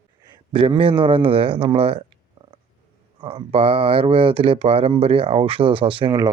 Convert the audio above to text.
ബ്രഹ്മി എന്ന് പറയുന്നത് നമ്മളെ ആയുർവേദത്തിലെ പാരമ്പര്യ ഔഷധ സസ്യങ്ങളിലൊന്നാണ്.